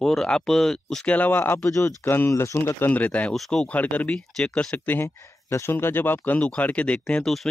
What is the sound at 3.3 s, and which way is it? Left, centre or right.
Speech, centre.